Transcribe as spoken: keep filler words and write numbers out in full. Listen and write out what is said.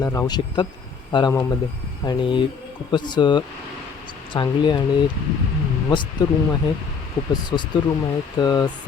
राहू शकतात आरामामध्ये आणि खूपच चांगले आणि मस्त रूम आहे, खूपच स्वस्त रूम आहे. तर.